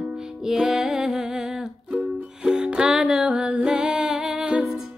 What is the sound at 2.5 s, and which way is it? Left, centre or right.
Music, centre.